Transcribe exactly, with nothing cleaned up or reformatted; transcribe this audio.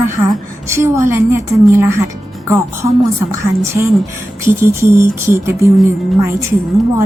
นะคะ ชื่อ warrant เนี่ยจะมีรหัสกรอกข้อมูลสำคัญ เช่น พี ที ที ดับเบิลยู หนึ่ง หมายถึง